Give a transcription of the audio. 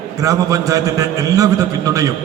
ഗ്രാമപഞ്ചായത്തിന്റെ എല്ലാവിധ പിന്തുണയും.